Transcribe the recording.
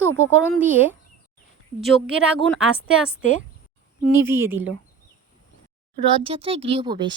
উপকরণ দিয়ে যজ্ঞের আগুন আস্তে আস্তে নিভিয়ে দিল। রথযাত্রায় গৃহপ্রবেশ।